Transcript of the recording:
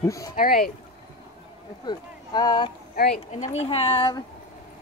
All right. All right, and then we have.